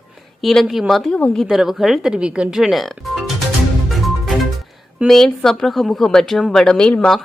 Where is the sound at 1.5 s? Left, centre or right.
Centre.